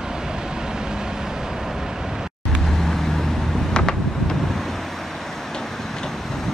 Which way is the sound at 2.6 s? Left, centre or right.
Centre.